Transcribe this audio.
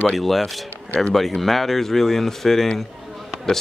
Everybody left. Everybody who matters really in the fitting. The